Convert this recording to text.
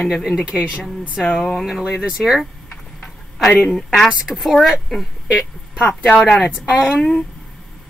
Of indication. So I'm going to lay this here. I didn't ask for it. It popped out on its own.